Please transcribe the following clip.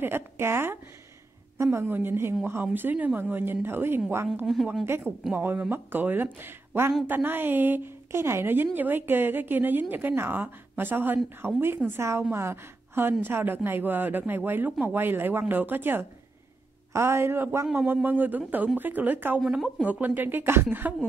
Ít cá. Đó, mọi người nhìn Hiền hồng xíu nữa, mọi người nhìn thử Hiền quăng cái cục mồi mà mắc cười lắm. Quăng ta nói cái này nó dính vô cái kia, cái kia nó dính vô cái nọ, mà sao hên không biết làm sao mà hên sao đợt này quay lúc mà quay lại quăng được á chứ. Ơi quăng mà mọi người tưởng tượng mà cái lưỡi câu mà nó móc ngược lên trên cái cần á.